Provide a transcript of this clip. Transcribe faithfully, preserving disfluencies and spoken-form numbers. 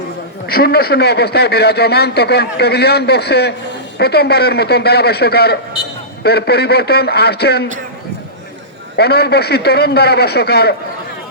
শূন্য শূন্য অবস্থায় বিরাজমান। তখন প্যাভিলিয়ন বক্সে প্রথমবারের মতন ধারাভাষ্যকার এর পরিবর্তন, আসছেন অনলবর্ষী তরুণ ধারাভাষ্যকার।